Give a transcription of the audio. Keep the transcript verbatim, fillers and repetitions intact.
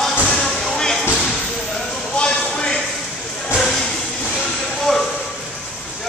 Of the week. Two five straight.